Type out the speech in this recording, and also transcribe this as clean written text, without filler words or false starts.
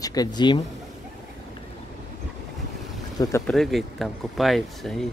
Речка Дим. Кто-то прыгает там, купается и